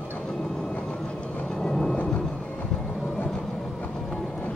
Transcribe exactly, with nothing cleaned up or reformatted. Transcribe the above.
(no speech)